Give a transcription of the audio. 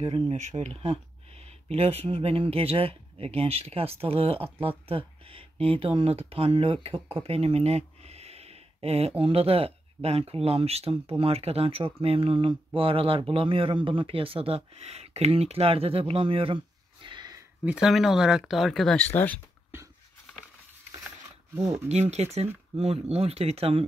Görünmüyor şöyle. Heh. Biliyorsunuz benim gece gençlik hastalığı atlattı. Neydi onun adı? Panlokopeni mi ne? Onda da ben kullanmıştım. Bu markadan çok memnunum. Bu aralar bulamıyorum bunu piyasada. Kliniklerde de bulamıyorum. Vitamin olarak da arkadaşlar bu Gimket'in multivitamin.